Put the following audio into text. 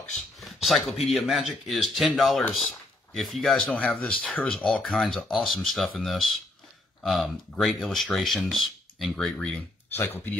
Cyclopedia Magic is $10. If you guys don't have this, there's all kinds of awesome stuff in this. Great illustrations and great reading. Cyclopedia.